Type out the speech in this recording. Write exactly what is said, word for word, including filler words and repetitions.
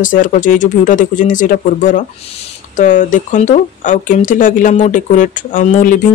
Share କରିଛି। ଏଇ ଯେଉଁ ଭ୍ୟୁଟା ଦେଖୁଛନ୍ତି, ସେଇଟା ପୂର୍ବର। ତ ଦେଖନ୍ତୁ ଆଉ କେମିତି ଲାଗିଲା ମୋ ଡେକୋରେଟ୍ ଆଉ ମୋ ଲିଭିଂ।